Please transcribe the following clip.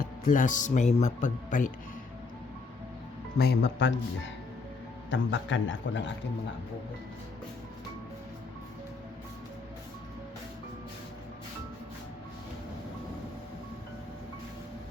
At last, may mapagtambakan ako ng aking mga abubot.